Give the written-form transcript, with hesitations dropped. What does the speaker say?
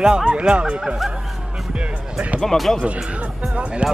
I got my gloves on.